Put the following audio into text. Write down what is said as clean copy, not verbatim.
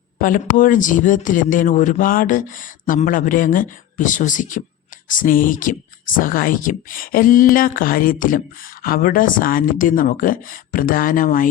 പലപ്പോഴും ജീവിതത്തിൽ എന്തെങ്കിലും ഒരുപാട് നമ്മളവരെ അങ്ങ് വിശ്വസിക്കും, സ്നേഹിക്കും, സഹായിക്കും. എല്ലാ കാര്യത്തിലും അവരുടെ സാന്നിധ്യം നമുക്ക് പ്രധാനമായി.